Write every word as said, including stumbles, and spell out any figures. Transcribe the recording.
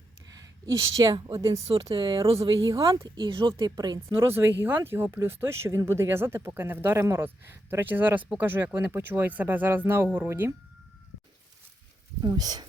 І ще один сорт е, розовий гігант і жовтий принц. Ну, розовий гігант, його плюс той, що він буде в'язати, поки не вдаре мороз. До речі, зараз покажу, як вони почувають себе зараз на огороді. Ось.